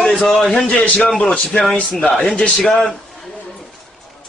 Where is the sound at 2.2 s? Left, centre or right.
Centre.